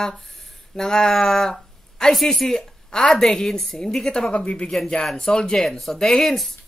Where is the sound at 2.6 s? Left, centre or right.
Centre.